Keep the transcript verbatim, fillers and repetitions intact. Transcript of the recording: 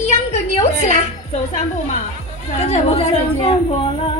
秧歌扭起来，走三步嘛。跟着梦佳姐姐。